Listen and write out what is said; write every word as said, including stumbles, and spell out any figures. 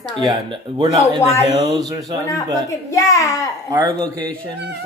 Not like Yeah, no, we're not in the Hawaii. hills or something. We're not but fucking, yeah. Our location.